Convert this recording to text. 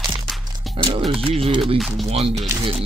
I know there's usually at least one good hit in